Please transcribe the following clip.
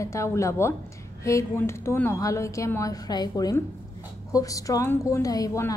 এটা ওলাব, সেই গোন্ধটো নহালৈকে মই ফ্ৰাই কৰিম। খুব ষ্ট্ৰং গোন্ধ আহিব।